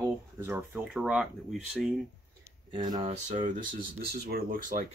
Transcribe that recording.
Is our filter rock that we've seen, and so this is what it looks like.